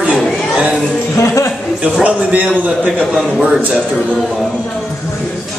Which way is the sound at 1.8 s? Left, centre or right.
Right.